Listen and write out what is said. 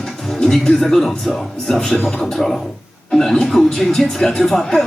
Nigdy za gorąco, zawsze pod kontrolą. Na Niku Dzień Dziecka trwa pełny.